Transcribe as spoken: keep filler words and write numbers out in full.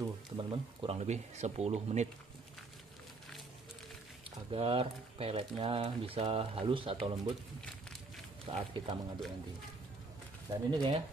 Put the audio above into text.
Teman-teman, kurang lebih sepuluh menit agar peletnya bisa halus atau lembut saat kita mengaduk nanti. Dan ini ya.